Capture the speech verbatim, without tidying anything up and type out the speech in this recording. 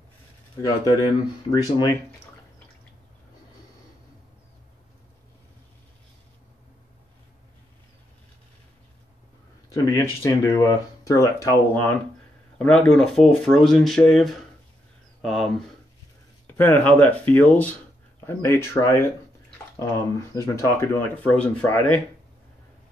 I got that in recently. It's gonna be interesting to uh, throw that towel on. I'm not doing a full frozen shave. Um, depending on how that feels, I may try it. Um, there's been talk of doing like a frozen Friday.